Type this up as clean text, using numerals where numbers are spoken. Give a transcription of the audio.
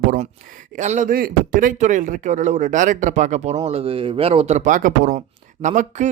போகிறோம், அல்லது இப்போ திரைத்துறையில் இருக்கிறவர்களை ஒரு டைரக்டரை பார்க்க போகிறோம், அல்லது வேறு ஒருத்தரை பார்க்க போகிறோம். நமக்கு.